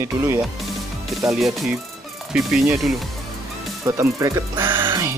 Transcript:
Ini dulu ya, kita lihat di BB nya dulu, bottom bracket. Nah,